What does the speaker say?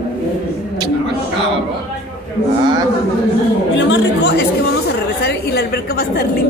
Y lo más rico es que vamos a regresar y la alberca va a estar limpia.